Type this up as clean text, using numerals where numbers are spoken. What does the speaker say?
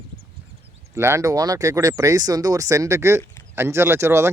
Land owner கேட்கக்கூடிய price வந்து ஒரு சென்ட்டுக்கு 5.5 லட்ச ரூபா தான்.